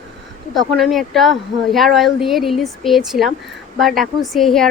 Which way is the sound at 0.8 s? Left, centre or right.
Centre.